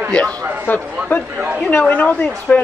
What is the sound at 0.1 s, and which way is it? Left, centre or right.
Speech, centre.